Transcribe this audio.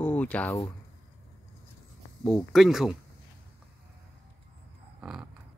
Ô chào, bù kinh khủng. Đó.